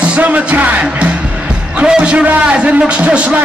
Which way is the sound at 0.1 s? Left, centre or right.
Right.